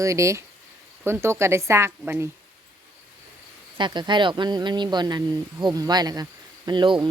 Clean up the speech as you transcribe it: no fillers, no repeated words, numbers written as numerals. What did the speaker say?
ยเด้ ฝนตกก็ได้ซักบัดนี้ ซักก็ไคดอก มันมีบ่อนอันห่มไว้แล้วก็มันโล่ง